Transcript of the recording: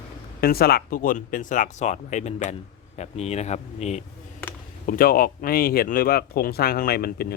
เป็นสลักทุกคนเป็นสลักสอดไว้แบนๆแบบนี้นะครับ นี่ ผมจะออกให้เห็นเลยว่าโครงสร้างข้างในมันเป็นยัง